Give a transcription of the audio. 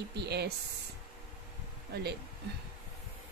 EPS. Ulit.